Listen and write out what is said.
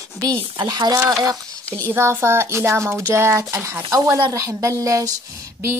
بالحرائق بالإضافة إلى موجات الحر. أولا رح نبلش.